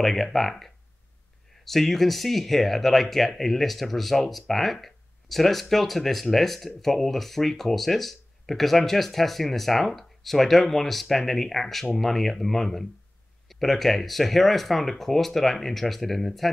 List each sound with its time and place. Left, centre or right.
0.0 s speech: centre